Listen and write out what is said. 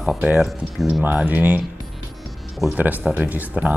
Aperti, più immagini, oltre a star registrando.